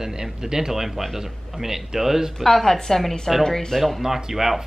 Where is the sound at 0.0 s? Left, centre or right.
Centre.